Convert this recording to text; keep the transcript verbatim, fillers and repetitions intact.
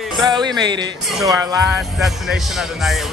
So we made it to our last destination of the night.